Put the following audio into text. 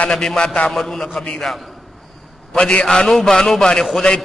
بما تعملون خبیرا. په دې آنو بانو باندې خدای.